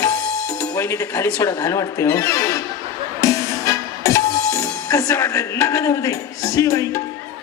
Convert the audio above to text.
वहिनी, ते खाली सोडा, घाण वाटते हो. कसं वाटतंय? नका धरू दे शिवाई.